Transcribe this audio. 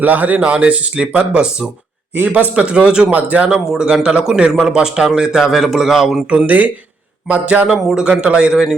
Lahari non AC sleeper bus. ఈ bus ప్రతిరోజు మధ్యాహ్నం 3 గంటలకు నిర్మల్ బస్ స్టాండ్లో అయితే అవైలబుల్గా ఉంటుంది. మధ్యాహ్నం 3 గంటల 20.